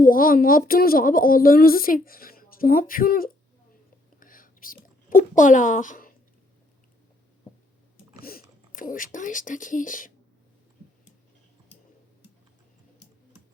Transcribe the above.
Oha, ne yaptınız abi? Allah'ınızı seveyim. Ne yapıyorsunuz? Hoppala. İşte.